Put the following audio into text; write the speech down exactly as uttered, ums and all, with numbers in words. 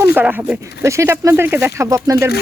করা হবে, তো সেটা আপনাদেরকে দেখাবো আপনাদের।